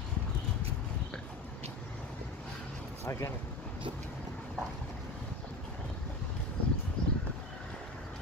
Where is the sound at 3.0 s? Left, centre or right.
Left.